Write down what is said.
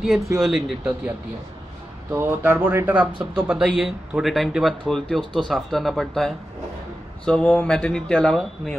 है, fuel injector की आती है। तो कार्बोरेटर आप सब तो पता ही है, थोड़े टाइम के बाद खोलते हो उसको साफ करना पड़ता है। सो वो मैकेनिक के अलावा नहीं।